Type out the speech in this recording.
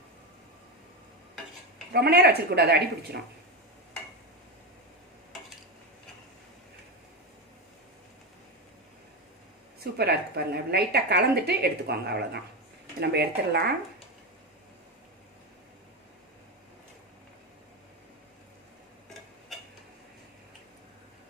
ரொம்ப நேரம் வச்சிருக்கக்கூடாது, அடி பிடிச்சிரும். சூப்பராக இருக்குது பாருங்கள். லைட்டாக கலந்துட்டு எடுத்துக்கோங்க, அவ்வளோதான். நம்ம எடுத்துடலாம்.